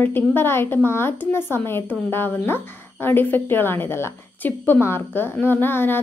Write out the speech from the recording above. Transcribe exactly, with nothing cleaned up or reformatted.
ടിമ്പറായിട്ട് മാറ്റുന്ന സമയത്തുണ്ടാവുന്ന ഡിഫക്റ്റുകളാണിതെല്ലാം. Chip mark എന്ന് പറഞ്ഞാൽ അതിനകത്ത്.